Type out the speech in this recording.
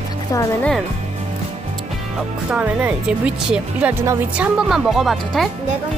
그 다음에는 이제 위치. 유라 누나 위치 한 번만 먹어봐도 돼? 내가.